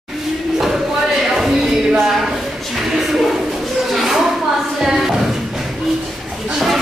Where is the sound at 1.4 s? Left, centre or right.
Centre.